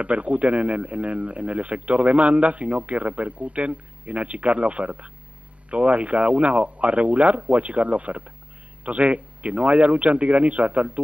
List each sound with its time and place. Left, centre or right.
0.0 s speech: right